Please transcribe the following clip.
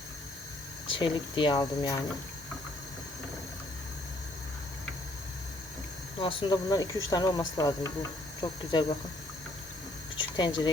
Çelik diye aldım yani. Aslında bundan 2-3 tane olması lazım. Bu çok güzel bakın. Küçük tencere.